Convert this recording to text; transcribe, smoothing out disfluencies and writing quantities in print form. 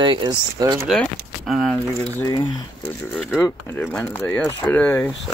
Today is Thursday, and as you can see, I did Wednesday yesterday, so.